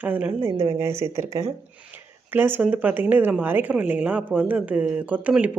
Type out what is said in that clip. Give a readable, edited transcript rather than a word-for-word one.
அதனால் நான் இந்த வெங்காயம் சேர்த்துருக்கேன். ப்ளஸ் வந்து பார்த்திங்கன்னா இது நம்ம அரைக்கிறோம் இல்லைங்களா, அப்போ வந்து அது கொத்தமல்லி.